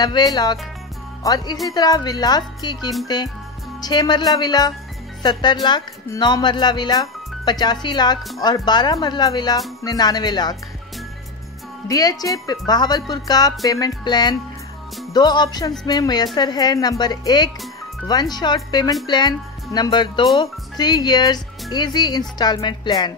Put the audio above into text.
90 lakh और इसी तरह विलास की कीमतें 6 मरला विला 70 लाख, 9 मरला विला 85 लाख और 12 मरला विला 99 लाख। DHA Bahawalpur का पेमेंट प्लान दो ऑप्शंस में मुयस्सर है। Number 1 one shot payment plan, number 2 3 years easy installment plan।